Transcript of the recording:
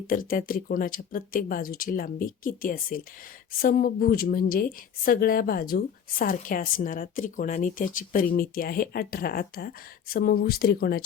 तर त्या त्रिकोणाच्या प्रत्येक बाजूची लांबी किती असेल? समभुज म्हणजे सगळ्या बाजू सारख्या असणारा त्रिकोण आणि त्याची परिमिती आहे 18. आता समभुज त्रिकोणाची.